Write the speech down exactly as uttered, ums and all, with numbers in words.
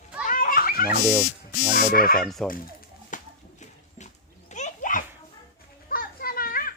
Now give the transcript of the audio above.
น้องเดลน้องโมเดลแสนสน ผมชนะ